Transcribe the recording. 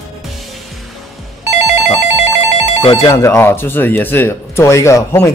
好，所以这样子啊，就是也是作为一个后面。